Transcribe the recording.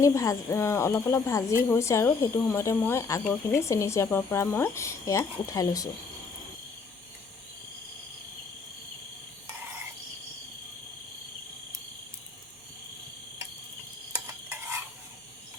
অলপ অলপ ভাজি হৈছে আৰু সেইটো সময়তে মই আগৰখিনি চেনি চিৰাপৰ পৰা মই এয়া উঠাই লৈছোঁ।